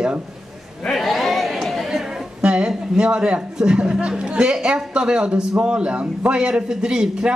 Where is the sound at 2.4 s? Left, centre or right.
Right.